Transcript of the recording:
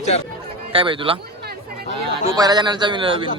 काय पाहिजे तुला? तू पहिल्या चॅनलचा.